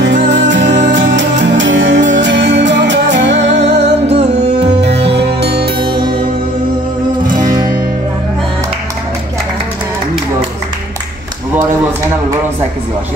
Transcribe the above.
Muborak bo'lsin, yana bir bor 18 yosh.